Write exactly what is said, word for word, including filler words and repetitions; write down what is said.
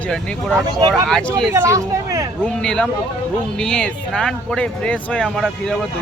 Journey করার পর আজকে এসেছি, রুম নিলাম, রুম নিয়ে স্নান করে ফ্রেশ হয়ে আমরা ফিরে আবার।